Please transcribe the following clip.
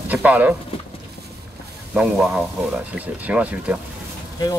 100咯，拢有啊吼，好啦，谢谢，想我收掉。